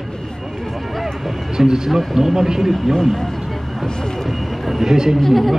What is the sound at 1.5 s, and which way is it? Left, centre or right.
Speech, centre.